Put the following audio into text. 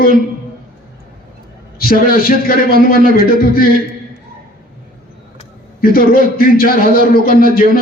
सगळ्या शेतकरी बांधवांना भेटत होती. तिथं रोज 3-4 हजार लोकांना जेवण.